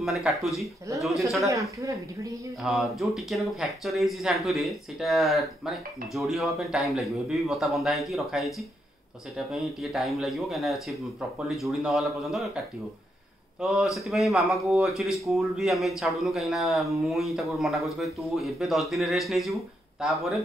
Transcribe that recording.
ମାନେ କାଟୁଛି। ତ ଯେଉଁ ଜିନିଷଟା, ହଁ, ଯେଉଁ ଟିକେ ନାକୁ ଫ୍ରାକ୍ଚର ହେଇଛି ସେ ଆଣ୍ଠୁରେ, ସେଇଟା ମାନେ ଯୋଡ଼ି ହେବା ପାଇଁ ଟାଇମ୍ ଲାଗିବ। ଏବେ ବି ବତା ବନ୍ଧା ହେଇକି ରଖାହେଇଛି, ତ ସେଇଟା ପାଇଁ ଟିକେ ଟାଇମ୍ ଲାଗିବ, କାହିଁକିନା ସେ ପ୍ରପରଲି ଯୋଡ଼ି ନ ହେଲା ପର୍ଯ୍ୟନ୍ତ କାଟିବ। ତ ସେଥିପାଇଁ ମାମାକୁ ଆକ୍ଚୁଆଲି ସ୍କୁଲ ବି ଆମେ ଛାଡ଼ୁନୁ, କାହିଁକିନା ମୁଁ ହିଁ ତାକୁ ମନା କରୁଛି, ତୁ ଏବେ 10 ଦିନ ରେଷ୍ଟ ନେଇଯିବୁ, ତାପରେ।